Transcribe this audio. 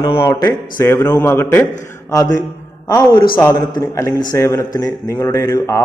സാധനവുമാവട്ടെ സേവനവുമാകട്ടെ, അത് ആ ഒരു സാധനത്തിന് അല്ലെങ്കിൽ സേവനത്തിന് നിങ്ങളുടെ ഒരു